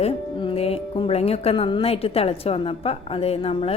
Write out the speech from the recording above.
കുമ്പളങ്ങയൊക്കെ നന്നായിട്ട് തിളച്ച് വന്നപ്പോൾ അത് നമ്മൾ